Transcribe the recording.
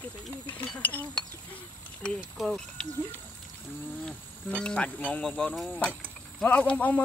រីកោ សាច់ហ្មងបងប្អូន សាច់មកបងប្អូន។